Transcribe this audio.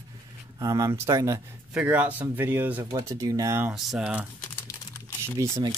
I'm starting to figure out some videos of what to do now, so should be some